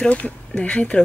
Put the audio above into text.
Nee, geen.